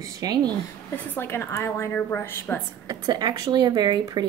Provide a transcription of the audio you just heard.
Shiny. This is like an eyeliner brush, but it's actually a very pretty